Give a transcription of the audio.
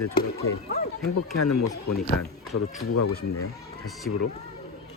저렇게 행복해하는 모습 보니까 저도 주고 가고 싶네요. 다시 집으로.